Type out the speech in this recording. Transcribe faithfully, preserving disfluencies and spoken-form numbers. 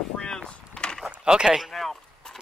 Friends. Okay. For now.